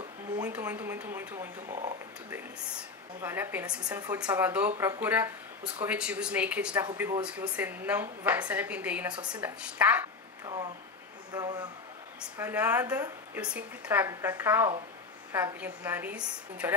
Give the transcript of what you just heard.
Muito, muito, muito, muito, muito, muito deles. Não vale a pena. Se você não for de Salvador, procura os corretivos Naked da Ruby Rose, que você não vai se arrepender aí na sua cidade, tá? Então, ó, vou dar uma espalhada. Eu sempre trago pra cá, ó, pra abinha do nariz. Gente, olha.